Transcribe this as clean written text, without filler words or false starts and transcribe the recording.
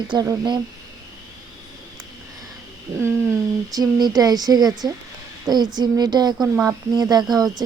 কারণে চিমনিটা এসে গেছে। তো এই চিমনিটা এখন মাপ নিয়ে দেখা হচ্ছে।